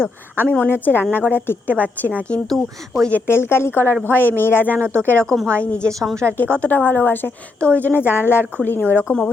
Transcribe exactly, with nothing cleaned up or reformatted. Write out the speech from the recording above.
আমি মনে হচ্ছে রান্নাঘরে আর টিকতে পারছি না, কিন্তু ওই যে তেলকালি করার ভয়ে মেয়েরা জানো তো কীরকম হয়, নিজের সংসারকে কতটা ভালোবাসে, তো ওই জন্য জানালা আর খুলিনি ওরকম।